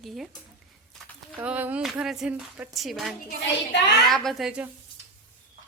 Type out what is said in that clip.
ગઈ હે. તો હવે હું ઘરે જઈને પછી બાંધીશ. અને આ બધા જો.